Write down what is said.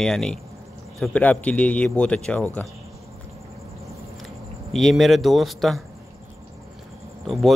या नहीं, तो फिर आपके लिए ये बहुत अच्छा होगा। ये मेरा दोस्त था, तो बहुत।